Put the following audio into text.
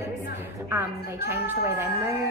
They change the way they move.